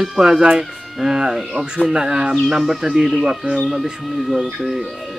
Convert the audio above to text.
করা যায়। অবশ্যই নাম্বারটা দিয়ে দেবো, আপনারা ওনাদের সঙ্গে যোগাযোগ করে।